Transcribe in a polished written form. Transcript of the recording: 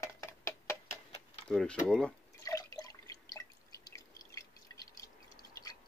Το ρίξα όλα.